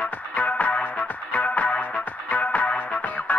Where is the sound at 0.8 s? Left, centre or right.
Left.